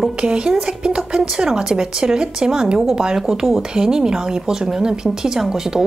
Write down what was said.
이렇게 흰색 핀턱 팬츠랑 같이 매치를 했지만 이거 말고도 데님이랑 입어주면 빈티지한 것이 너무